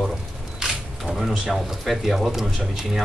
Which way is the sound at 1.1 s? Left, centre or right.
Centre.